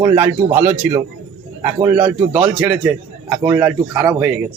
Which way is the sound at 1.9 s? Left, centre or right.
Centre.